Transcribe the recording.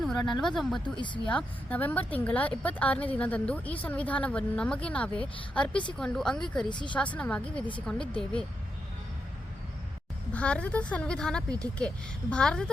1949 ಇಸ್ವಿಯ November ತಿಂಗಳ 26ನೇ ದಿನದಂದು ಈ ಸಂವಿಧಾನವನ್ನು ನಮಗೆ ನಾವೇ ಅರ್ಪಿಸಿಕೊಂಡು ಅಂಗೀಕರಿಸಿ ಶಾಸನವಾಗಿ ವಿಧಿಸಿಕೊಂಡಿದ್ದೇವೆ. ಭಾರತದ ಸಂವಿಧಾನ ಪೀಠಿಕೆ. ಭಾರತದ.